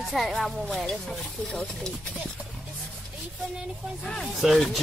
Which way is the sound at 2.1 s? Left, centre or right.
Centre.